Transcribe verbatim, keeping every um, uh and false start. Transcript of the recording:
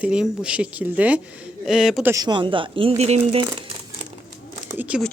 Bu şekilde. E, bu da şu anda indirimde. iki buçuk.